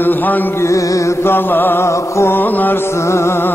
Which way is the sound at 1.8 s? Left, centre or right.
Left.